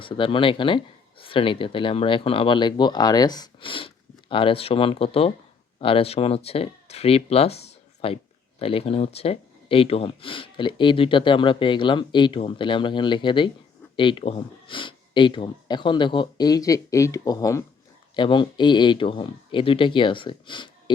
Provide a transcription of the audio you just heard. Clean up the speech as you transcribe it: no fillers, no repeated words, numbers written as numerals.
তার মানে এখানে শ্রেণীতে। তাহলে আমরা এখন আবার লিখবো আর এস, আর এস সমান কত? আর এস সমান হচ্ছে 3 + 5, তাহলে এখানে হচ্ছে 8 ওহম। তাহলে এই দুইটাতে আমরা পেয়ে গেলাম 8 ওহম। তাহলে আমরা এখানে লিখে দেই 8 ওহম, 8 ওহম। এখন দেখো এই যে 8 ওহম এবং এই 8 ওহম, এই দুইটা কি আছে?